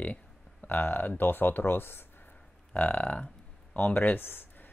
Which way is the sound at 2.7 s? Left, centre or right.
Left.